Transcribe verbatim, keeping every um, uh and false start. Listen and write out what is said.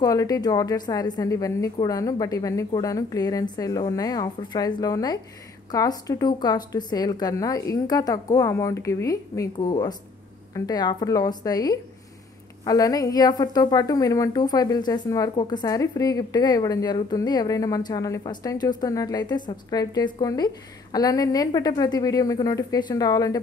Quality georgette saris అండి ఇవన్నీ కూడాను. బట్ ఇవన్నీ కూడాను క్లియరెన్స్ సేల్లో ఉన్నాయి, ఆఫర్ ప్రైస్లో ఉన్నాయి. Cost to cost sale కన్నా ఇంకా తక్కువ అమౌంట్కి ఇవి మీకు అంటే ఆఫర్లో వస్తాయి. అలానే ఈ ఆఫర్తో పాటు minimum two five bill చేసిన వారికి ఒకసారి ఫ్రీ గిఫ్ట్గా ఇవ్వడం జరుగుతుంది. ఎవరైనా మన ఛానల్ని ఫస్ట్ టైం చూస్తున్నట్లయితే సబ్స్క్రైబ్ చేసుకోండి. అలానే నేను పెట్టే ప్రతి వీడియో మీకు నోటిఫికేషన్ రావాలంటే.